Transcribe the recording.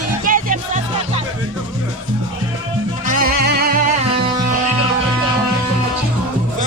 Jezi 53.